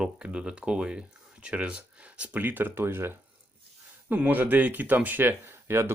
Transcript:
Додаткової через сплітер той же. Ну, може, деякі там ще я.